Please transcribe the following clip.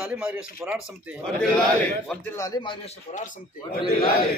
మాదిగ పోరాట సమితి వర్ధిల్లాలి. మాదిగ పోరాట సమితి.